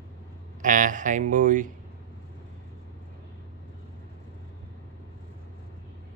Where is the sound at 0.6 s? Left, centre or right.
Right.